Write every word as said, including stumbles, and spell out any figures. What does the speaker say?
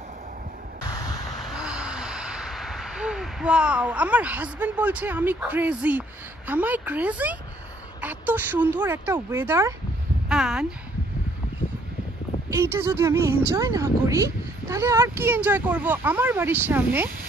Wow, আমার husband বলছে আমি crazy. Am I crazy? এত সুন্দর একটা ওয়েদার, অ্যান্ড এইটা যদি আমি এনজয় না করি তাহলে আর কি এনজয় করব? আমার বাড়ির সামনে।